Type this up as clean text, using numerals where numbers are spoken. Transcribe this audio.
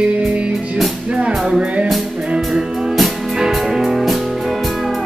Just I remember.